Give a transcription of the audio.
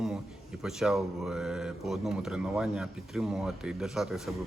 І почав по одному тренування підтримувати і держати себе.